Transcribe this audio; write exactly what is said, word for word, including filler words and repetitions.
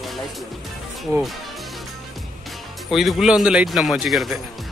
ஓ ஓ இதுக்குள்ளே வந்து லைட் நம்ம வச்சுக்கிறது.